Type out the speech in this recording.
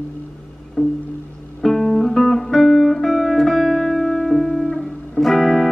(no speech)